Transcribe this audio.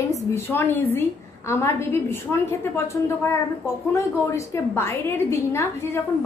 ভীষণ ইজি, আমার বেবি ভীষণ খেতে পছন্দ করে, আর আমি কখনোই গৌরীশকে বাইরের দিই না। যে যখন